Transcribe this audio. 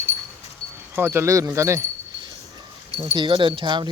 พ่อจะลื่นเหมือนกันนี่ บางทีก็เดินช้าบางที